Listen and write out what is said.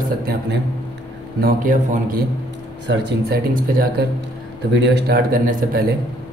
सकते हैं अपने नोकिया फ़ोन की सर्चिंग सेटिंग्स पे जाकर। तो वीडियो स्टार्ट करने से पहले।